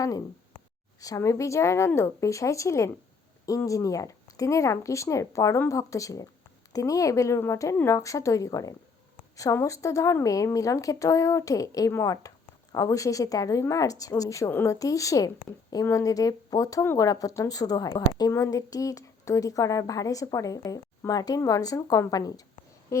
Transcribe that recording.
আনেন। স্বামী বিজয়ানন্দ পেশায় ছিলেন ইঞ্জিনিয়ার। তিনি রামকৃষ্ণের পরম ভক্ত ছিলেন। তিনি এই বেলুড় মঠের নকশা তৈরি করেন। সমস্ত ধর্মের মিলনক্ষেত্র হয়ে ওঠে এই মঠ। অবশেষে 13ই মার্চ 1929-এ এই মন্দিরের প্রথম গোড়াপত্তন শুরু হয়। এই মন্দিরটির তৈরি করার ভার এসে পড়ে মার্টিন বনসন কোম্পানির। এই।